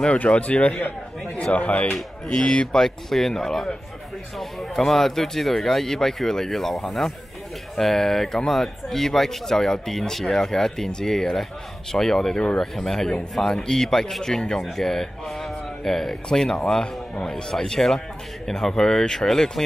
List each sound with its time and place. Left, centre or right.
0.3 s a man's voice: left
0.7 s a man's voice: left
1.4 s a man's voice: left
2.2 s speech: centre
2.8 s speech: centre